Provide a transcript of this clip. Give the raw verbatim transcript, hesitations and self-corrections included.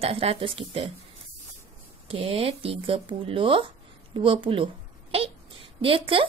Letak seratus kita. Okey, tiga puluh, dua puluh. Eh, dia ke